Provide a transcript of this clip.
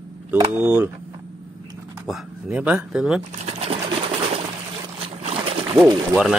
Betul. Wah, ini apa teman-teman? Wow, warna.